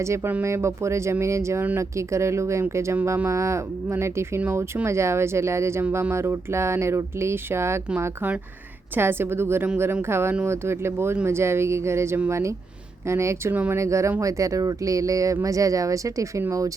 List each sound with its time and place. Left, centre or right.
0.4 s speech: right
4.4 s a woman's voice: right
4.9 s a woman's voice: right
13.5 s a woman's voice: right
13.7 s speech: right